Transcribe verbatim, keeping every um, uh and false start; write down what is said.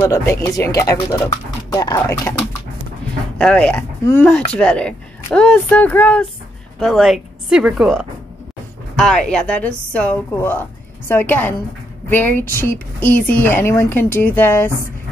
Little bit easier and get every little bit out I can. Oh yeah, much better. Oh, it's so gross, but like super cool. All right, yeah, that is so cool. So again, very cheap, easy, anyone can do this.